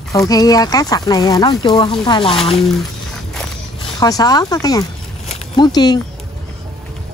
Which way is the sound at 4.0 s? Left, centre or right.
Centre.